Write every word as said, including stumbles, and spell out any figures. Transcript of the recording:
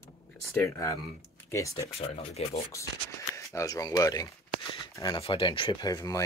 Steer, um, gear stick, sorry, not the gearbox. That was wrong wording. And if I don't trip over my